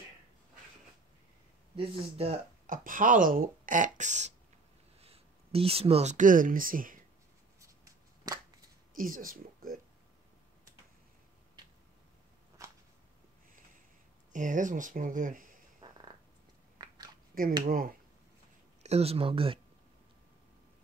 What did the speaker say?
This is the Apollo X. These smells good. Let me see. These are smell good. Yeah, this one smells good. Don't get me wrong. This one smells good.